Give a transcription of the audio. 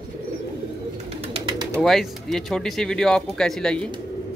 तो गाइस ये छोटी सी वीडियो आपको कैसी लगी?